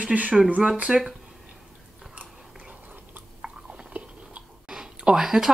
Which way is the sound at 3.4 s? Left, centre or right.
Right.